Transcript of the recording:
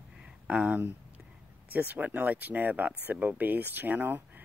Just wanting to let you know about Sybil B's channel.